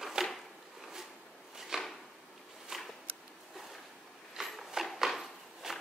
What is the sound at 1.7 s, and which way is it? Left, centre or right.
Drawer open or close, centre.